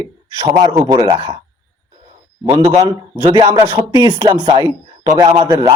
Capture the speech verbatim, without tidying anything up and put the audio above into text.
সবার উপরে রাখা। বন্ধুগণ, যদি আমরা সত্যি ইসলাম চাই, তবে আমাদের।